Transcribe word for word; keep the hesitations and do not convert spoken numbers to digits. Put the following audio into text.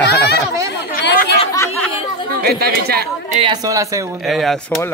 Esta bicha, ella sola se hunde. Ella sola.